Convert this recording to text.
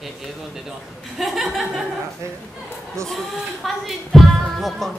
映像出てます。どうする？走った。